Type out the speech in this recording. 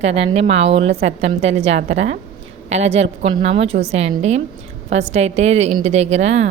కదండి మా ఊర్లో సత్తెమ్మ తల్లి జాతర ఎలా జరుపుకుంటున్నామో చూసేయండి. ఫస్ట్ అయితే ఇంటి దగ్గర.